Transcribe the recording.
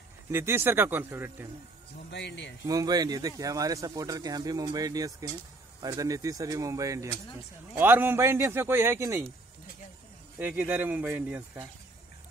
Nitish sir का कौन favourite team है? मुंबई इंडियंस। मुंबई इंडियंस। देखिए हमारे सपोर्टर के, हम भी मुंबई इंडियंस के हैं और इधर नीतीश सर भी मुंबई इंडियंस के हैं। और मुंबई इंडियंस में कोई है कि नहीं? एक इधर है मुंबई इंडियंस का।